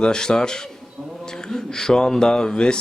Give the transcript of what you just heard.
Arkadaşlar, şu anda West